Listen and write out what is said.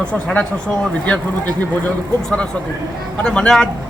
600, 650 વિદ્યાર્થીઓનું તિથિ ભોજન હતું, ખૂબ સરસ હતું. અને મને આ